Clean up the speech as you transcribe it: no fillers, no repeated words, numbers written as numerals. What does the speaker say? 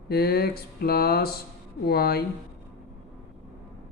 X plus Y.